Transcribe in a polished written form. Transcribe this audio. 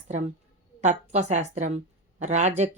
తత్వశాస్త్రం, రాజకీయ.